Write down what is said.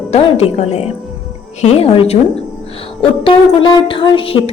উত্তৰ দি ক'লে, হে অৰ্জুন, উত্তৰ গোলাৰ্ধৰ শীত।